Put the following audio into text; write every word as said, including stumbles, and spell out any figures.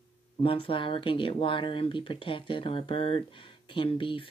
One flower can get water and be protected, or a bird can be